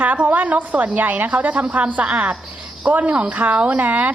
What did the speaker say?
เพราะว่านกส่วนใหญ่นะเขาจะทำความสะอาดก้นของเขานะ